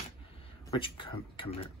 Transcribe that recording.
Which